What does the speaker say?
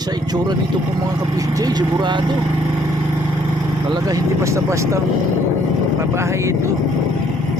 Sa itsura nito po mga ka-PJ, sigurado. Talaga hindi basta-bastang pabahay ito.